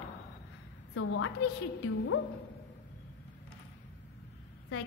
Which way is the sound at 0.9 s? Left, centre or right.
Left.